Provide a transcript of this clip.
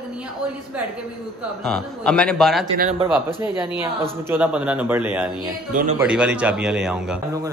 और इस बेड के भी यूज। हाँ, अब मैंने 12-13 नंबर वापस ले जानी है और उसमें 14-15 नंबर ले आनी है, दोनों बड़ी वाली चाबियां ले आऊंगा। हम लोगों।